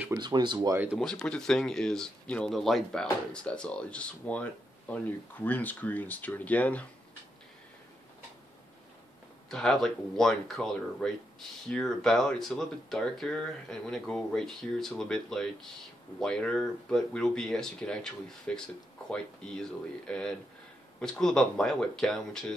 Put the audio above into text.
But this one is white. The most important thing is, you know, the light balance. That's all. You just want on your green screens turn again to have like one color right here about. It's a little bit darker, and when I go right here it's a little bit like whiter, but with OBS you can actually fix it quite easily. And what's cool about my webcam, which is